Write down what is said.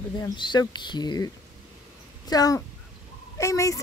Them so cute. So, hey Mason.